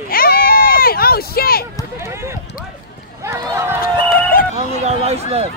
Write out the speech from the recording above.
Hey! Oh shit! I only got rice left.